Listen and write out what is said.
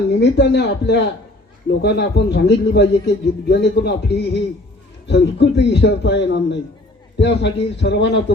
निमित्ताने आपल्या लोकांना आपण सांगितली पाहिजे की जेणेकरून आपली ही संस्कृती विसरता येणार नाही. त्यासाठी सर्वांना.